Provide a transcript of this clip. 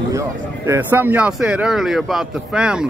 We are. Yeah, something y'all said earlier about the family.